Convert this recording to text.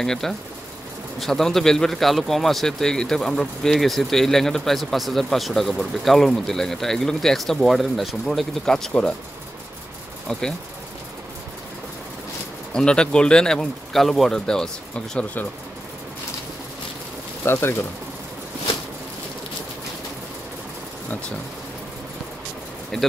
লেহেঙ্গাটা সাধারণত ভেলভেটের কালো কম আসে, তো এটা আমরা পেয়ে গেছি। তো এই লেহেঙ্গাটার প্রাইস 5500 টাকা পড়বে, কালোর মধ্যে লেহেঙ্গাটা। এগুলো কিন্তু এক্সট্রা বর্ডার না, সম্পূর্ণটা কিন্তু কাজ করা। ওকে, অন্যটা গোল্ডেন এবং কালো বর্ডার দেওয়া আছে। ওকে, সরো সরো, তাড়াতাড়ি করো। আচ্ছা, এটা।